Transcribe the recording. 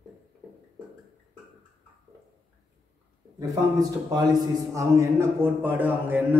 reformist policies, அவங்க என்ன கோட்பாடு, அவங்க என்ன